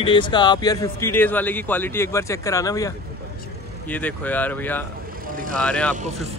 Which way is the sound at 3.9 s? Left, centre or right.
Centre.